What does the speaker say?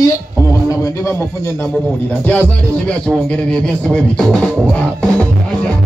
Omubanda bwe ndiba mufunye namubuulira nti azaala ekibi akiwongerera ebyensi bwe bityo.